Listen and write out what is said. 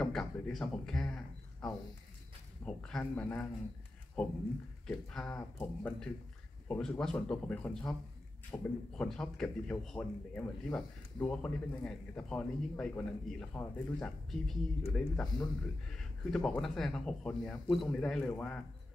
กำกับเลยด้วยซ้ำผมแค่เอา หกขั้นมานั่ง ผมเก็บภาพ ผมบันทึก ผมรู้สึกว่าส่วนตัวผมเป็นคนชอบเก็บ detail คนอย่างเงี้ยเหมือนที่แบบดูว่าคนนี้เป็นยังไงอย่างเงี้ยแต่พอนี้ยิ่งไปกว่านั้นอีก แล้วพอได้รู้จักพี่ๆหรือได้รู้จักนุ่นหรือ คือจะบอกว่านักแสดงทั้งหกคนเนี้ยพูดตรงนี้ได้เลยว่า